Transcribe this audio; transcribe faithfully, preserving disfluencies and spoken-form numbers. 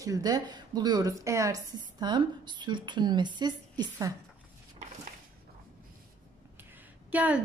Şekilde buluyoruz eğer sistem sürtünmesiz ise. Geldik.